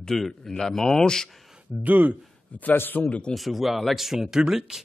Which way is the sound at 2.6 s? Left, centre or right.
Left.